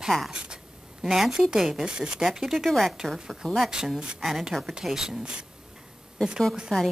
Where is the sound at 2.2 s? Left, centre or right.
Centre.